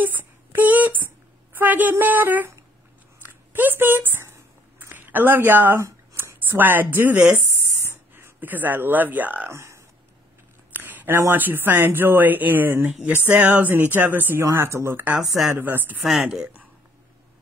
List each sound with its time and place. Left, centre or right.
0.0 s a woman's voice: right
3.5 s a sound: right
6.1 s speech: right
9.5 s speech: right
10.7 s speech: right
15.1 s speech: centre
15.5 s speech: right
16.0 s speech: centre
16.3 s speech: centre